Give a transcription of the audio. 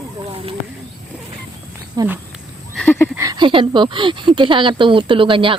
Ano? Ayan po. Kailangan tumutulungan niya.